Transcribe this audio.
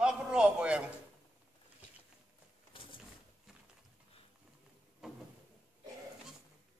Попробуем.